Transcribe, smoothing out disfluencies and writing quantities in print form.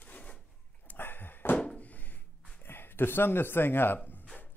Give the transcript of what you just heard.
To sum this thing up,